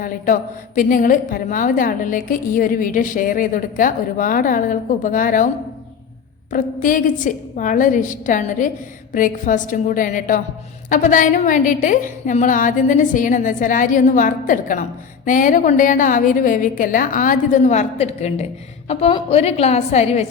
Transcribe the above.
കേട്ടോ. പിന്നെ നിങ്ങൾ പരമാവധി ആളുകളിലേക്ക് ഈ ഒരു വീഡിയോ ഷെയർ ചെയ്ത് കൊടുക്കുക. ഒരുപാട് ആളുകൾക്ക് ഉപകാരമാവും. പ്രത്യേകിച്ച് വളരെ ഇഷ്ടമാണൊരു ബ്രേക്ക്ഫാസ്റ്റും കൂടെയാണ് കേട്ടോ. അപ്പോൾ അതിനും വേണ്ടിയിട്ട് നമ്മൾ ആദ്യം തന്നെ ചെയ്യണം എന്താ വെച്ചാൽ അരി ഒന്ന് വറുത്തെടുക്കണം. നേരെ കൊണ്ടുപോയാണ്ട് ആവിയിൽ വേവിക്കല്ല, ആദ്യം ഇതൊന്ന് വറുത്തെടുക്കുന്നുണ്ട്. അപ്പോൾ ഒരു ഗ്ലാസ് അരി.